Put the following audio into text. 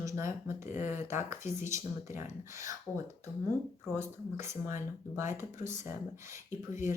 Нужна так, фізично, матеріально. От, тому просто максимально дбайте про себе і повірте.